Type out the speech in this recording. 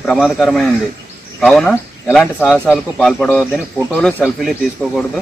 ప్రమాదకరమైంది. కావున ఎలాంటి సాహసాలకు పాల్పడవద్దని, ఫోటోలు సెల్ఫీలు తీసుకోకూడదు.